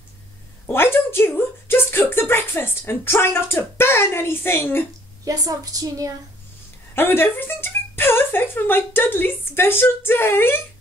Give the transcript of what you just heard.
Why don't you just cook the breakfast and try not to burn anything? Yes, Aunt Petunia. I want everything to be perfect for my Dudley's special day.